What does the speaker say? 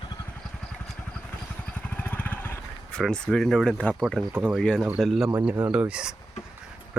Friends, വീടിന്റെ അവിടെ താപ്പോട്ടിറങ്ങി പോകുന്ന വഴിയാണ്. അവിടെ എല്ലാം മഞ്ഞാണ്. ഇവിടെ.